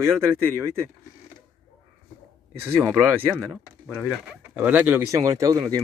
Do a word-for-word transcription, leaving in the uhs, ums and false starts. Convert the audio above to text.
Y ahora está el estéreo, ¿viste? Eso sí, vamos a probar a ver si anda, ¿no? Bueno, mirá, la verdad que lo que hicieron con este auto no tiene